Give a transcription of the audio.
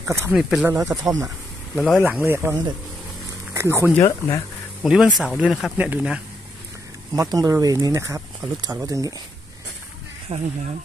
กระท่อมนี่เป็นร้อยๆกระท่อมอ่ะร้อยๆหลังเลยอะว่างั้นเถอะ คือคนเยอะนะวันนี้วันเสาร์ด้วยนะครับ เนี่ยดูนะ มาตรงบริเวณนี้นะครับเอารถจอดไว้ตรงนี้ ห้องน้ำ